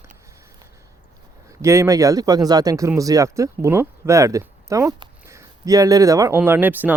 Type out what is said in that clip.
Game'e geldik. Bakın, zaten kırmızı yaktı. Bunu verdi. Tamam. Diğerleri de var. Onların hepsini